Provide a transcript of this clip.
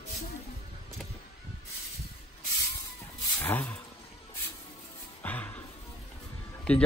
Ah. Ah.